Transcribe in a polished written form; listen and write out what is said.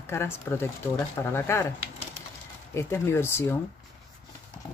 Máscaras protectoras para la cara. Esta es mi versión.